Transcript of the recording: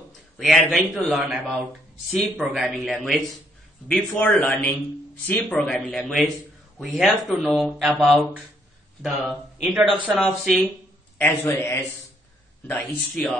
We are going to learn about C programming language. Before learning C programming language, we have to know about the introduction of C as well as the history of.